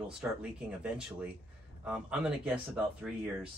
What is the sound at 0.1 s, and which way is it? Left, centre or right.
Speech, centre.